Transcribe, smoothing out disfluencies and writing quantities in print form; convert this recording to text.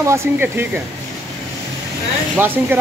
Washing के ठीक है, वॉशिंग के।